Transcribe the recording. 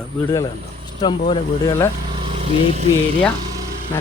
വീടുകൾ കണ്ടോ, ഇഷ്ടംപോലെ വീടുകൾ, VIP area.